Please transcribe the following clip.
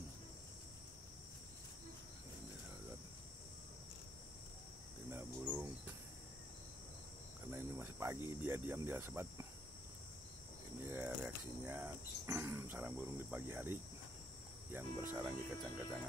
Ini sahabat, betina burung. Karena ini masih pagi, dia diam, dia sahabat. Ini reaksinya sarang burung di pagi hari yang bersarang di kacang-kacangan.